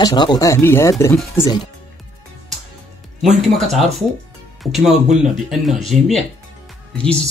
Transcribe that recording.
10 100 درهم زايد. المهم كما كتعرفوا وكما قلنا بان جميع les.